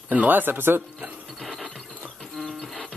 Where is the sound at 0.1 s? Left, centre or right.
Right.